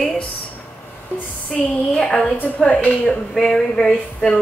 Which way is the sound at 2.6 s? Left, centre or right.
Left.